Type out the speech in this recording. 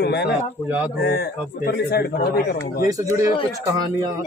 आपको याद हो कब कैसे ये से जुड़ी हुई कुछ कहानियाँ।